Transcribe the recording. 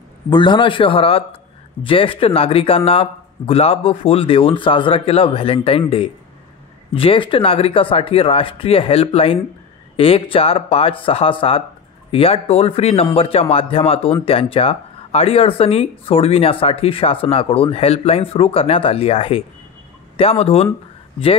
बुलढाणा शहरात ज्येष्ठ नागरिकांना गुलाब फूल देऊन साजरा केला व्हॅलेंटाईन डे. ज्येष्ठ नागरिकासाठी राष्ट्रीय हेल्पलाईन 14567 या टोल फ्री नंबरच्या माध्यमातून त्यांच्या अडीअडचणी सोडविण्यासाठी शासनाकडून हेल्पलाईन सुरू करण्यात आली आहे. त्यामधून ज्येष्ठ.